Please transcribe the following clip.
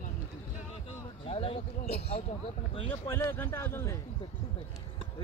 पहले एक घंटा आ।